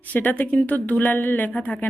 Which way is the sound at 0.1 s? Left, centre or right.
Left.